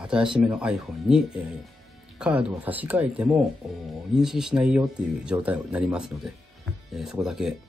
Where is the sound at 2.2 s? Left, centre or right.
Centre.